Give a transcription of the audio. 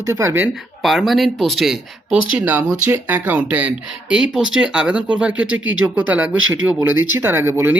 হতে পারবেন পার্মানেন্ট পোস্টে। পোস্টটির নাম হচ্ছে অ্যাকাউন্ট্যান্ট। এই পোস্টে আবেদন করবার ক্ষেত্রে কী যোগ্যতা লাগবে সেটিও বলে দিচ্ছি। তার আগে বলে নিই।